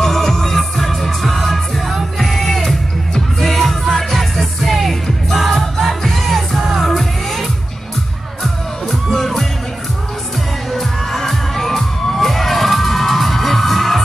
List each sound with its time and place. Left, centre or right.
0.0 s music: centre
8.8 s music: centre
10.7 s crowd: centre